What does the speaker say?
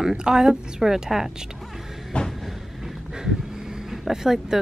Oh, I thought those were attached. I feel like